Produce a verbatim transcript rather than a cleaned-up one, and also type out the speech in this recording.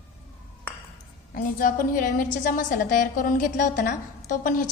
आणि जो आपण हिरव्या मिरचीचा मसाला तयार करून घेतला होता ना, तो पण ह्याच्या.